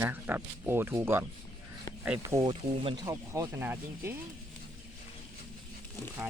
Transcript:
นะตัดโปรทูก่อน ไอโปรทูมันชอบโฆษณาจริงๆรำคาญ。